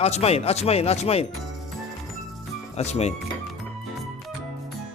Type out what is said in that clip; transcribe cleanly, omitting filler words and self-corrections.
Açmayın, açmayın, açmayın. Açmayın.